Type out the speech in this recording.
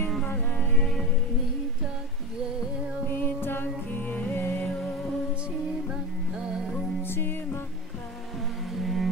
Mitaki eo. Unsimaka.